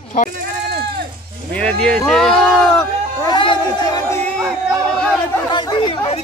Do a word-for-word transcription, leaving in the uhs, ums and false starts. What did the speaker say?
মেরে দিয়েছে।